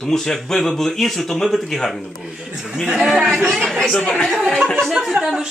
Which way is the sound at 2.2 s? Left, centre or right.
Centre.